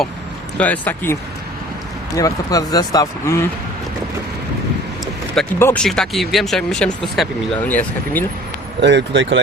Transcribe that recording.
To jest taki, nie wiem, jak to powiedzieć, zestaw. Taki boksik, taki, wiem, że myślałem, że to jest Happy Meal, ale nie jest Happy Meal. Tutaj kolejny.